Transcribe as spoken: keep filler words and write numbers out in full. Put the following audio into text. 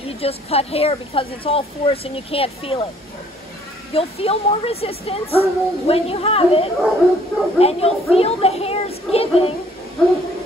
You just cut hair because it's all force and you can't feel it. You'll feel more resistance when you have it, and you'll feel the hairs giving.